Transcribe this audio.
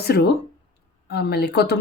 ಮೊಸರು, ಆಮೇಲೆ ಕೊತ್ತಂಬರಿ.